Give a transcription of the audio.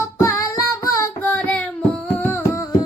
পালাবো করে মন।